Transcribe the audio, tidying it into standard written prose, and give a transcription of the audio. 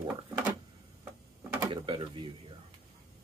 Work. Get a better view here.